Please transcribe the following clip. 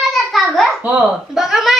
का ग? हो. बघा.